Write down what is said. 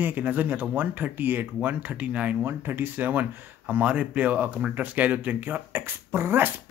कि नज़र नहीं आता। 138, 139, 137 हमारे प्लेयर कमेंटेटर्स कह रहे होते हैं कि यार एक्सप्रेस।